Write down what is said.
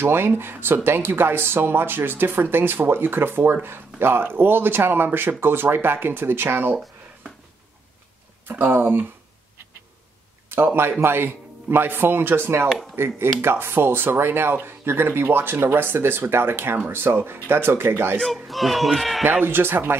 Join. So thank you guys so much. There's different things for what you could afford. All the channel membership goes right back into the channel. Oh, my phone just now, it got full. So right now you're going to be watching the rest of this without a camera. So that's okay, guys. Now you just have my